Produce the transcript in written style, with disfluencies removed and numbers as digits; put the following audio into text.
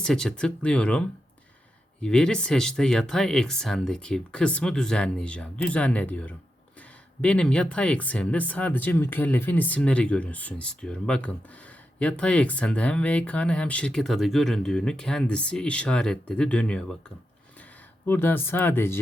Seçe tıklıyorum. Veri seçte yatay eksendeki kısmı düzenleyeceğim. Düzenle diyorum. Benim yatay eksenimde sadece mükellefin isimleri görünsün istiyorum. Bakın, yatay eksende hem VKN hem şirket adı göründüğünü kendisi işaretledi, dönüyor bakın. Buradan sadece